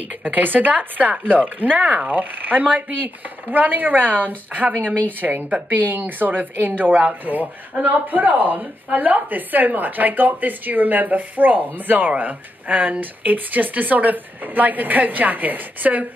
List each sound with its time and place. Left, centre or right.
0.2 s speech: right
5.2 s speech: right
5.8 s speech: right